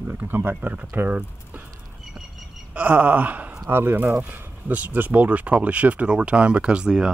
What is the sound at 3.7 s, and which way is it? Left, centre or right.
Speech, right.